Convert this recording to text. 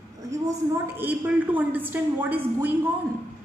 He was not able to understand what is going on.